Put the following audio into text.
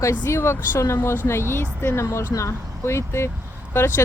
Вказівок, що не можна їсти, не можна пити. Коротше,